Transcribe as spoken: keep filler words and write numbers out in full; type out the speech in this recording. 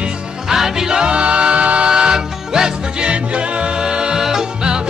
I belong, West Virginia.